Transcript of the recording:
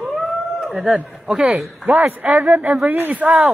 Aaron. Okay, guys, Aaron and Wei is out.